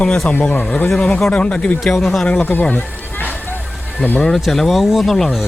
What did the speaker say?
സംഭവങ്ങളാണ്. അതൊക്കെ വെച്ച് നമുക്കവിടെ ഉണ്ടാക്കി വിൽക്കാവുന്ന സാധനങ്ങളൊക്കെ ആണ്. നമ്മളിവിടെ ചിലവാകുമോ എന്നുള്ളതാണ്.